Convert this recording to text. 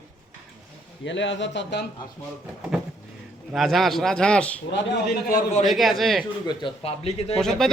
ইয়েলে আজাদ সাদ্দাম। রাজহাঁস, রাজহাঁস। তোরা 2 দিন পর পর ঠিক আছে। শুরু করছ পাবলিকে তো। প্রসাদ ভাই।